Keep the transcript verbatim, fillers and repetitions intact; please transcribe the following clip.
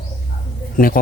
Ne ko.